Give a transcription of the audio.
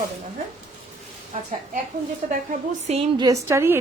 হবে না। হ্যাঁ, আচ্ছা, এখন যেটা দেখাবো সেম ড্রেসটারই।